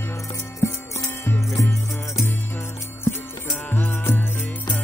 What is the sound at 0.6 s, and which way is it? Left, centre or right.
Music, left.